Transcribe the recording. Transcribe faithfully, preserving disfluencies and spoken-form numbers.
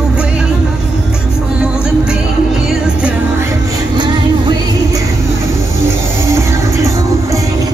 Away from all the pain you throw my way. Can't hold back.